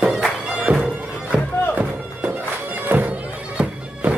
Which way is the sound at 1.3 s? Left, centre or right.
Right.